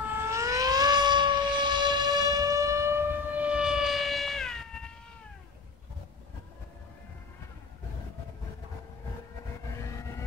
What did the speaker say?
(no speech)